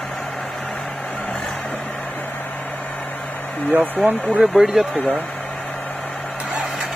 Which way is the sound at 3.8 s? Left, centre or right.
Right.